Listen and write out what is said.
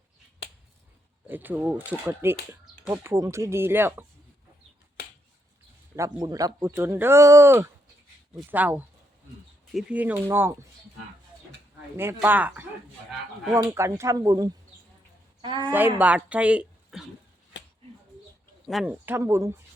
ไปสู่สุคติภพภูมิที่ดีแล้ว รับบุญรับกุศลเด้อ มื้อเช้า พี่ๆ น้องๆ แม่ป้า ร่วมกันทำบุญ ใส่บาตรใส่นั่นทำบุญ